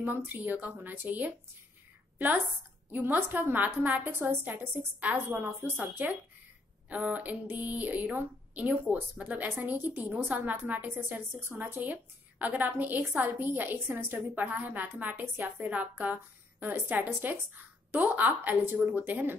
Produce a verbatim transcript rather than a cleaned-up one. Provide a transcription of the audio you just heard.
Minimum three year का होना चाहिए। Plus you must have mathematics or statistics as one of your subject in the you know in your course. मतलब ऐसा नहीं है कि तीनों साल मैथमेटिक्स या स्टैटिस्टिक्स होना चाहिए। अगर आपने एक साल भी या एक सेमेस्टर भी पढ़ा है मैथमेटिक्स या फिर आपका स्टैटिस्टिक्स, तो आप एलिजिबल होते हैं।